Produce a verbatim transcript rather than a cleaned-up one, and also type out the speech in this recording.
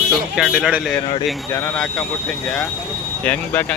ತುಂಬ್ಕೊಂಡಿಲ್ಲ ನೋಡಿ ನೋಡಿ, ಹಿಂಗೆ ಜನನ ಹಾಕೊಂಬಿಟ್ಟು ಹಿಂಗೆ ಹೆಂಗ್ ಬೇಕು.